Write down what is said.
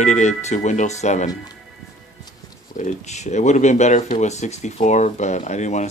It to Windows 7, which it would have been better if it was 64, but I didn't want to